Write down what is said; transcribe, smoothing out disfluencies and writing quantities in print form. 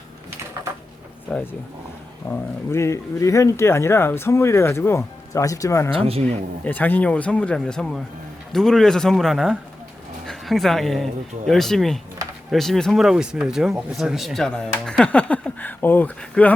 사이즈. 우리 회원님께 아니라 선물이래 가지고 좀 아쉽지만은 장식용으로. 예, 장식용으로 선물이랍니다. 선물. 누구를 위해서 선물하나? 항상 예, 오늘 또 열심히 열심히 선물하고 있습니다 요즘. 먹고 살기 쉽지 않아요. 그.